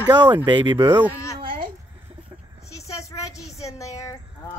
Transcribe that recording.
Going, baby boo? She says Reggie's in there.